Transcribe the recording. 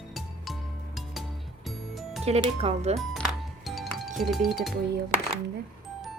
Kelebek kaldı. Kelebeği de boyayalım şimdi.